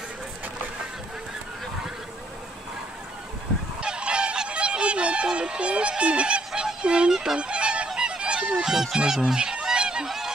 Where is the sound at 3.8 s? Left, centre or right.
Right.